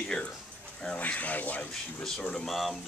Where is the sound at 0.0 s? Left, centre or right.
Centre.